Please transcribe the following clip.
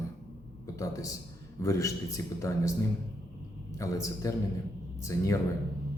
Питатись вирішити ці питання з ним, але це терміни, це нерви.